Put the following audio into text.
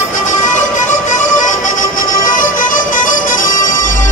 (no speech)